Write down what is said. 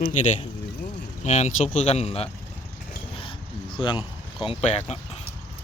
นี่เด้ งานซุปคือกันนั่นละ เฟืองของแปลกเนาะ